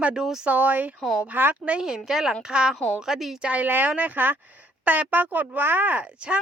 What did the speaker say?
มาดูซอยหอพักได้เห็นแค่หลังคาหอก็ดีใจแล้วนะคะ แต่ปรากฏว่าช่าง